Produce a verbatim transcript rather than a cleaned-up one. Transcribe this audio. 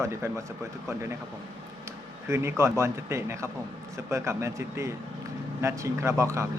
วัสดีแฟนบอลสเปอร์ทุกคนด้วยนะครับผม คืนนี้ก่อนบอลจะเตะนะครับผมสเปอร์กับแมนซิตี้ นัดชิงคาราบาวคัพ.